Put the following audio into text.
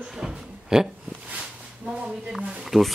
え？ママ見てない。どうし